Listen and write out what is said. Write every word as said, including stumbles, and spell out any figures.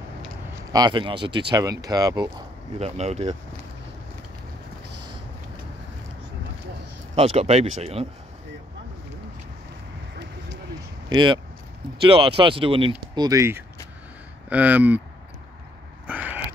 I think that's a deterrent car, but you don't know, do you? Oh, it's got a baby seat in it. Yeah. Do you know what? I tried to do one in bloody um,